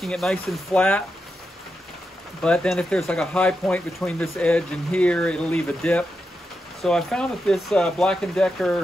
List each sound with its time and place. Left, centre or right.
0.0 s speech: centre
2.4 s speech: centre